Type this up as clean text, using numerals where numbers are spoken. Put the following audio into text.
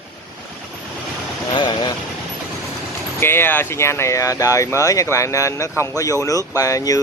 Đó rồi. Cái xi nhan này đời mới nha các bạn, nên nó không có vô nước như.